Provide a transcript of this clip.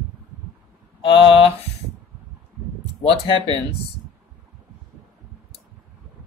What happens?